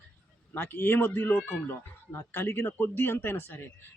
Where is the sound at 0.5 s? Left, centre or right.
Left.